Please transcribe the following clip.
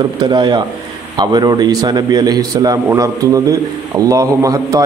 അസംതൃപ്തരായ അവരോട് ഈസാ നബി അലൈഹിസ്സലാം ഉണർത്തുന്നത് അള്ളാഹു മഹത്തായ